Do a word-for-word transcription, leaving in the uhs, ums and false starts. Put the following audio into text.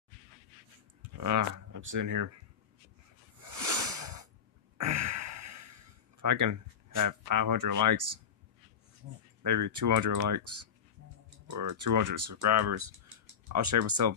Uh, I'm sitting here. If I can have five hundred likes, maybe two hundred likes, or two hundred subscribers, I'll shave myself.